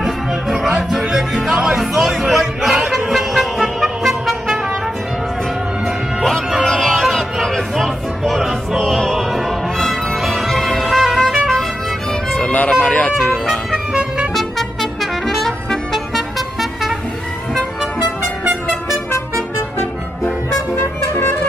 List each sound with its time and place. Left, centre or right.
0.0 s music: centre
3.1 s music: centre
6.6 s music: centre
12.4 s music: left
13.7 s music: centre
14.3 s trumpet: centre
20.7 s music: left